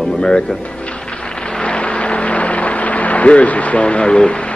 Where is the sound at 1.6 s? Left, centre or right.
Left.